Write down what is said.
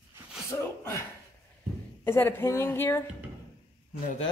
So, is that a pinion gear? No, that.